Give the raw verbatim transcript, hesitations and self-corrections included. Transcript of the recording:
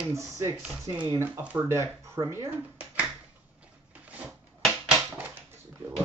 sixteen Upper Deck Premier. So good luck.